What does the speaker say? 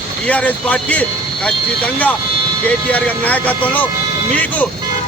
TRS party ఖచ్చితంగా కేటీఆర్ గారి నాయకత్వంలో మీకు.